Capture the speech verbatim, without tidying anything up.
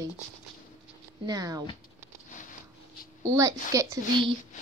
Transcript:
Now, let's get to the